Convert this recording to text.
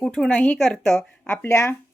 कुठूनही करतं आपल्या.